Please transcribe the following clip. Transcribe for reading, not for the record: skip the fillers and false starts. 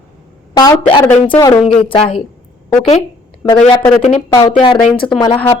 पाव ते अर्धा इंच वाढवून घ्यायचा आहे. ओके, बघा या पद्धतीने पाव ते अर्धा इंच तुम्हाला हा.